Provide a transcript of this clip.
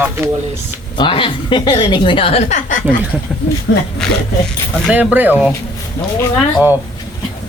Walis. Ah, rinig mo yan. Antay yan, pre, oh. Oo nga. Oh.